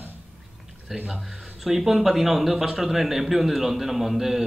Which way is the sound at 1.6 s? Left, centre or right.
Centre.